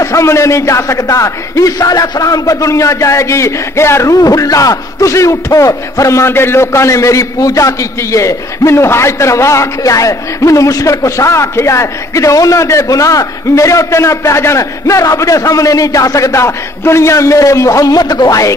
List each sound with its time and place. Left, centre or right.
0.0 s a man's voice: left